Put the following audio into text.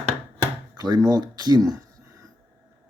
Клеймо Кім.